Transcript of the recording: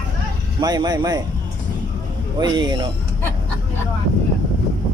ไม่ โอ้ยเนาะ.